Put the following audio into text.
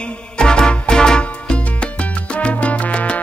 (no speech)